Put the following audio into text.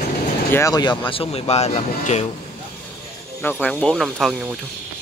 Giá của giò mã số 13 là 1 triệu. Nó khoảng 4-5 thân nha cô chú.